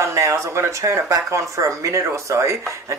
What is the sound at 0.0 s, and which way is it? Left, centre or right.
Speech, right.